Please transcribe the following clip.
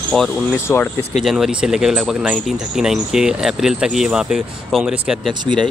और 1938 के जनवरी से लेकर लगभग 1939 के अप्रैल तक ये वहाँ पे कांग्रेस के अध्यक्ष भी रहे।